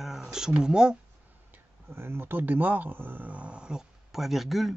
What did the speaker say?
Ce mouvement, une moto démarre, alors point virgule.